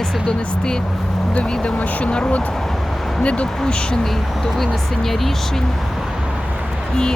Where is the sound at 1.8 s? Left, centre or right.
Left.